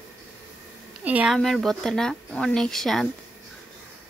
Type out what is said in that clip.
এই আমের ভর্তাটা অনেক স্বাদ।